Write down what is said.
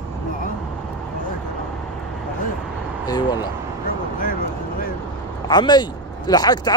نعم صحيح. اي والله. غير. عمي لحقت.